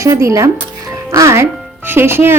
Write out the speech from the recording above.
দিলাম। আর শেষে।